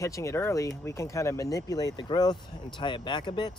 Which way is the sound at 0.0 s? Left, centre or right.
Centre.